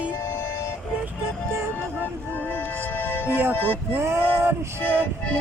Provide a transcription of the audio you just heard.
Я ж до тебе горнусь, як уперше.